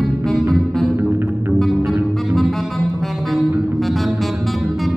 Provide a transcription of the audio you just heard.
(no speech)